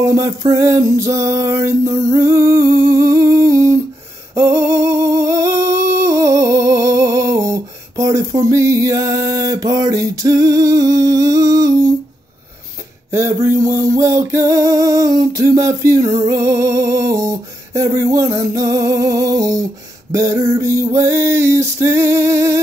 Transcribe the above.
All of my friends are in the room. Oh, party for me, I party too. Everyone welcome to my funeral. Everyone I know better be wasted.